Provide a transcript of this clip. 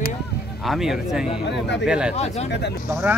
हामीहरू चाहिँ बेलायतमा छौँ।